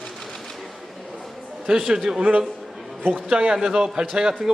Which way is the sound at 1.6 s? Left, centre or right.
Centre.